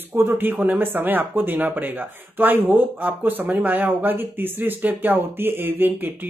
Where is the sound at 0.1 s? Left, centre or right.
Right.